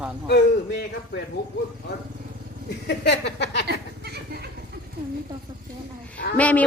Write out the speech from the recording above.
เออแม่ครับ86โอ้ยเอา มันต้องสแกนเอา แม่มี